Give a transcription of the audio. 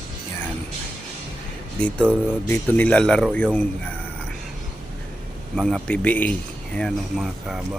Yan. Dito nilalaro yung mga PBA. Ayan o, mga.